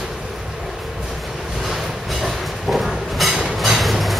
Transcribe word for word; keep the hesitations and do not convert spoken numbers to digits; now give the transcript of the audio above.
(no speech)